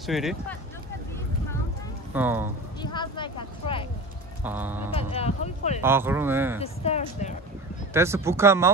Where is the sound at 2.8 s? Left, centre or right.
Centre.